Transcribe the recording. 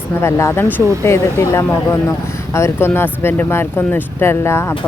വല്ലാതെ ഷൂട്ട് ചെയ്തിട്ടില്ല മുഖമൊന്നും, അവർക്കൊന്നും ഹസ്ബൻഡുമാർക്കൊന്നും ഇഷ്ടമല്ല. അപ്പോൾ.